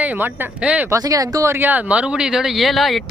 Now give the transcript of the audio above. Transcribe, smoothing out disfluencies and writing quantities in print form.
மாட்டேன். ஏய் பசங்க எங்கே வரீங்க? மறுபடியும் இதோட 7 8.